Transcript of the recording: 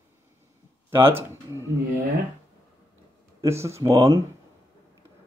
Dad. Yeah. This is one.